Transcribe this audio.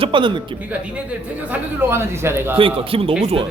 대접받는 느낌. 그러니까 니네들 태조 살려주려고 하는 짓이야 내가. 그러니까 기분 너무 좋아.